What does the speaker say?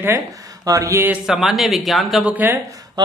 है और ये सामान्य विज्ञान का बुक है।